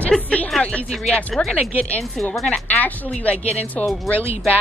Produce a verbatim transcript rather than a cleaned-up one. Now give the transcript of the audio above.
Just see how Easy reacts. We're gonna get into it. We're gonna actually like get into a really bad.